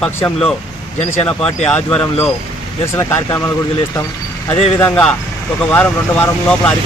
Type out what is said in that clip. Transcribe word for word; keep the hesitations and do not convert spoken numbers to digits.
పక్షంలో జనసేన పార్టీ ఆధ్వర్యంలో నిరసన కార్యక్రమాలు కూడా చేస్తాం. అదేవిధంగా ఒక వారం రెండు వారం లోపల.